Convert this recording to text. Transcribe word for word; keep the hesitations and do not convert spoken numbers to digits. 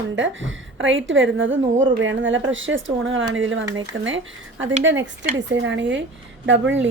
ഉണ്ട്. റേറ്റ് വരുന്നത് നൂറ് രൂപയാണ്. നല്ല പ്രഷ്യസ് സ്റ്റോണുകളാണ് ഇതിൽ വന്നേക്കുന്നത്. അതിന്റെ നെക്സ്റ്റ് ഡിസൈനാണ് ഈ ഡബിൾ.